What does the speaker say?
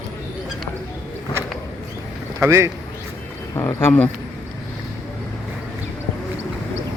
খাবি? হ্যাঁ, খামো।